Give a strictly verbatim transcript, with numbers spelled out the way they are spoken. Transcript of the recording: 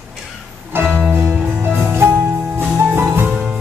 (no speech)